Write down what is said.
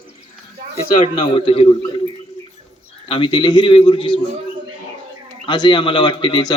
त्याचं आडनाव होतं हिरुळकर. आम्ही त्याला हिरवे गुरुजीच म्हणू. आजही आम्हाला वाटते त्याचं.